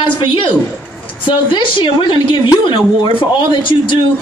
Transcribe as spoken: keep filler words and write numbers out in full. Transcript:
For you. So this year we're gonna give you an award for all that you do.